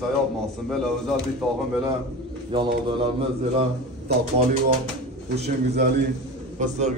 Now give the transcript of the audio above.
Yapmasın böyle özel bir takım böyle yanar dönerimiz böyle takmalı var. Kuşun güzeli, fıstık.